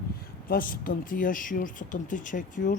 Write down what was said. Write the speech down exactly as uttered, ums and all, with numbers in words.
Ve sıkıntı yaşıyor, sıkıntı çekiyor.